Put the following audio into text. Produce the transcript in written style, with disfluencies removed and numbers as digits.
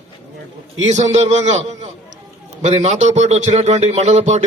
ఈ సందర్భంగా మరి నాతో పాటు వచ్చినటువంటి మండల పార్టీ.